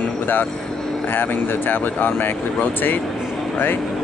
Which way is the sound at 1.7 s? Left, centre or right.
Left.